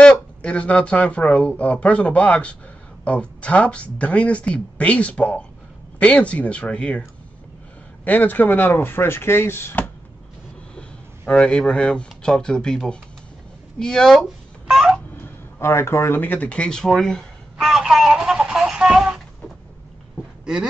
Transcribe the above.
It is now time for a personal box of Topps Dynasty Baseball. Fanciness right here. And it's coming out of a fresh case. All right, Abraham, talk to the people. Yo. All right, Corey, let me get the case for you. All right, Corey, let me get the case for you. It